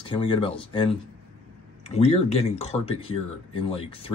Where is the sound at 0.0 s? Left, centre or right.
Centre.